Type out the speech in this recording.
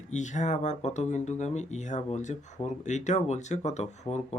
ইহা আবার কত বিন্দুগামী? ইহা বলছে 4, এইটাও বলছে কত? 4।